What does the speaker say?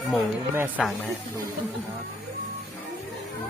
หมูแม่สางนะฮะดูนะครับ